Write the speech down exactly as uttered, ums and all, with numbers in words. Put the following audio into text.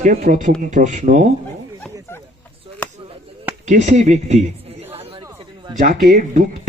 প্রথম প্রশ্ন, কে সেই ব্যক্তি যাকে ডুবতে